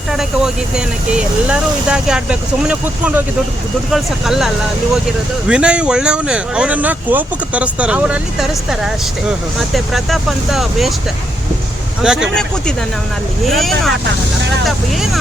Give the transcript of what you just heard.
ಆಡಕ್ಕೆ ಹೋಗಿದ್ದೇನಕ್ಕೆ? ಎಲ್ಲರೂ ಇದಾಗಿ ಆಡ್ಬೇಕು. ಸುಮ್ಮನೆ ಕೂತ್ಕೊಂಡು ಹೋಗಿ ದುಡ್ಡು ದುಡ್ಡು ಕಳ್ಸಕ್ಕಲ್ಲ ಅಲ್ಲ ಅಲ್ಲಿ ಹೋಗಿರೋದು. ವಿನಯ್ ಒಳ್ಳೆಯವನೇ, ಅವನನ್ನ ಕೋಪಕ್ಕೆ ತರಿಸ್ತಾರ. ಅವರಲ್ಲಿ ತರಿಸ್ತಾರ ಅಷ್ಟೇ. ಮತ್ತೆ ಪ್ರತಾಪ್ ಅಂತ ವೇಸ್ಟ್. ಯಾಕೆ? ಸುಮ್ಮನೆ ಕೂತಿದ್ದಾನೆ ಅವನಲ್ಲಿ, ಏನು ಆಟ ಆಡಲ್ಲ ಪ್ರತಾಪ್, ಏನು.